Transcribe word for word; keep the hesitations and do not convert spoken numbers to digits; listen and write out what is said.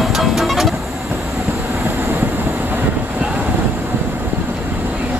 (no speech)